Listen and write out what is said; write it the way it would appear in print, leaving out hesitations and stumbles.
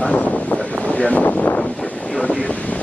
Dan kemudian menjadi pionir.